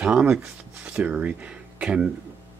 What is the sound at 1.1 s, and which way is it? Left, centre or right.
Speech, right.